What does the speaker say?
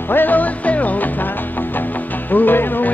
Well, it's there on time. When.